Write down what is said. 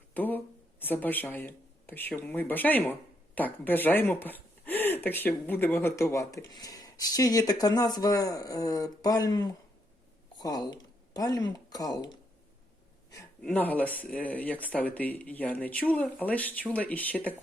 Хто забажає. Так що ми бажаємо? Так, бажаємо, так що будемо готувати. Ще є така назва пальмкал. Пальмкал. Наголос, як ставити, я не чула, але ж чула іще таку.